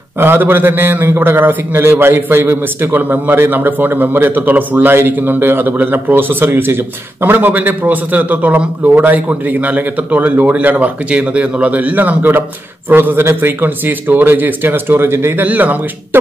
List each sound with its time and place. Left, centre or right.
0.2 s a man's voice: right
15.3 s a man's voice: right